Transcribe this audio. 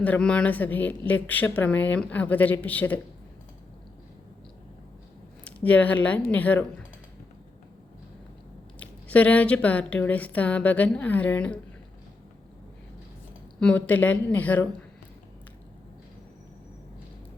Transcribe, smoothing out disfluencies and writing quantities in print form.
നിർമ്മാണ സഭയിൽ ലക്ഷ്യപ്രമേയം അവതരിപ്പിച്ചത്? ജവഹർലാൽ നെഹ്റു. സ്വരാജ് പാർട്ടിയുടെ സ്ഥാപകൻ ആരാണ്? മോത്തിലാൽ നെഹ്റു.